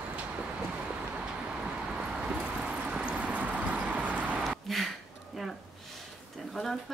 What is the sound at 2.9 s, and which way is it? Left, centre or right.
Clip-clop, right.